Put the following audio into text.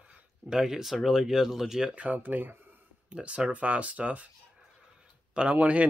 Beckett's a really good, legit company that certifies stuff. But I went ahead